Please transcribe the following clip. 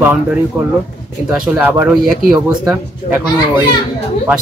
Boundary করলো, কিন্তু আসলে আবার ওই একই অবস্থা, এখনও ওই।